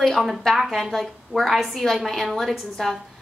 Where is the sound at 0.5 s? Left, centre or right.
Centre.